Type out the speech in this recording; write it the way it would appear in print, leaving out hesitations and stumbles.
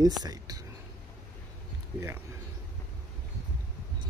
Inside. Yeah.